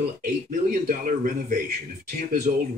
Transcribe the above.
$8 million renovation of Tampa's old